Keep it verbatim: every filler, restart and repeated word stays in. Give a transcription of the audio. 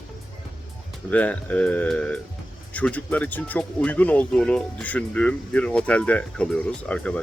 Ve e, çocuklar için çok uygun olduğunu düşündüğüm bir otelde kalıyoruz arkadaşlar.